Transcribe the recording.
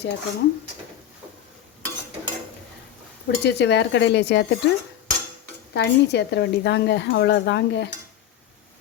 சேர்க்கணும். பிடிச்சி வச்ச வேர்க்கடலையை சேர்த்துட்டு தண்ணி சேர்த்துற வேண்டியதாங்க. அவ்வளோதாங்க.